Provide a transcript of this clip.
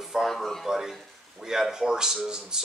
Farmer buddy, we had horses, and so.